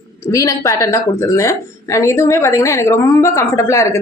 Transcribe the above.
வீனக் pattern தான் கொடுத்துருந்தேன். And இதுவுமே பார்த்தீங்கன்னா எனக்கு ரொம்ப கம்ஃபர்டபுளாக இருக்குது.